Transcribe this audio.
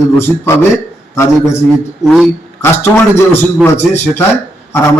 রসিদ পাবে তাদের কাছে ওই কাস্টমারের যে রসিদগুলো আছে সেটাই আর আমরা।